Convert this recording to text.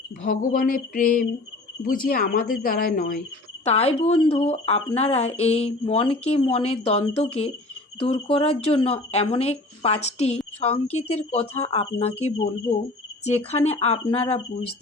ভগবানের প্রেম বুঝি আমাদের দ্বারাই নয়। তাই বন্ধু, আপনারা এই মনকে মনের দ্বন্দ্বকে দূর করার জন্য এমন এক পাঁচটি সংকেতের কথা আপনাকে বলবো, যেখানে আপনারা বুঝতে।